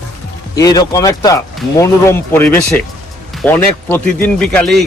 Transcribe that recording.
এইরকম একটা মনোরম পরিবেশে অনেক প্রতিদিন বিকালেই।